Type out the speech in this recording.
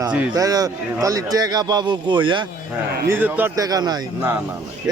তাহলে টাকা পাবো কই? হ্যাঁ, নিজের তো আর টাকা নাই। না না না।